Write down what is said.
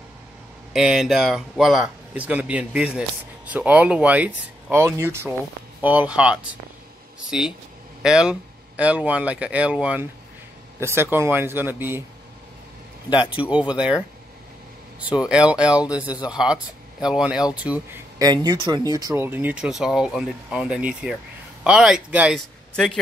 And voila, it's going to be in business. So all the whites, all neutral, all hot. See, L, L1, like a L1. The second one is going to be that two over there. So LL, this is a hot, L1, L2, and neutral, neutral. The neutrals are all underneath here. All right, guys, take care.